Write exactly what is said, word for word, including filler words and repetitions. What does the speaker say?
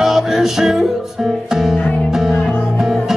Off his shoes.